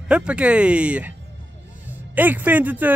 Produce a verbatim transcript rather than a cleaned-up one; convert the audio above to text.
Huppakee. Ik vind het